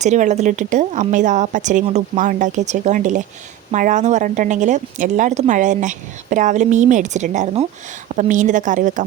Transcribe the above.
പച്ചരി വെള്ളത്തിലിട്ടിട്ട് അമ്മ ഇത് ആ പച്ചരിയും കൊണ്ട് ഉപ്മാവ് ഉണ്ടാക്കി വെച്ചേക്കുക. കണ്ടില്ലേ, മഴ എന്ന് പറഞ്ഞിട്ടുണ്ടെങ്കിൽ എല്ലായിടത്തും മഴ തന്നെ. അപ്പോൾ രാവിലെ മീൻ മേടിച്ചിട്ടുണ്ടായിരുന്നു. അപ്പം മീൻ ഇതാ കറി വെക്കാൻ.